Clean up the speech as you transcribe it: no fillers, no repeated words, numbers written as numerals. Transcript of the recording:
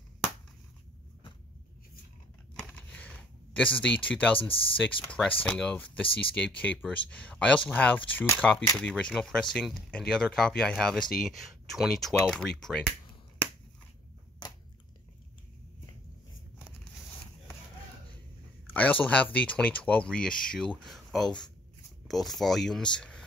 This is the 2006 pressing of the Seascape Capers. I also have two copies of the original pressing, and the other copy I have is the 2012 reprint. I also have the 2012 reissue of both volumes.